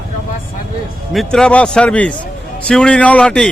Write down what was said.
Mitra bus service, Suri Nalhati.